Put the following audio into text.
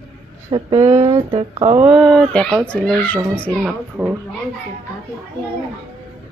Sẽ bé để có chỉ lấy dùng gì mà phụ.